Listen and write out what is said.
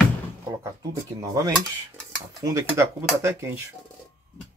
Vou colocar tudo aqui novamente. A funda aqui da cuba tá até quente.